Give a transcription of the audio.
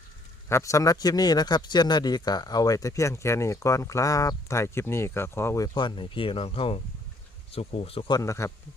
ครับสำหรับคลิปนี้นะครับเซียนนาดีก็เอาไว้แต่เพียงแค่นี้ก่อนครับท้ายคลิปนี้ก็ขออวยพรให้พี่น้องเฮา สุขูสุขคนนะครับ